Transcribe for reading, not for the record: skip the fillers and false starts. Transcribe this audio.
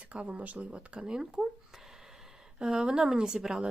Цікаву, можливо, тканинку. Вона мені зібрала.